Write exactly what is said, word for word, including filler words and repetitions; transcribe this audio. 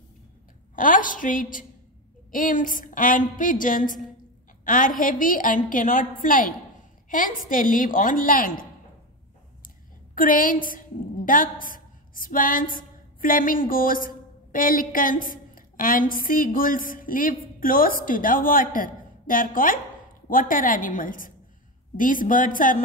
Ostrich, emus and pigeons are heavy and cannot fly. Hence they live on land. Cranes, ducks, swans, flamingos, pelicans and seagulls live close to the water. They are called water animals. These birds are